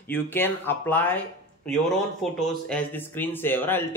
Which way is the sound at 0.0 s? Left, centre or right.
Centre.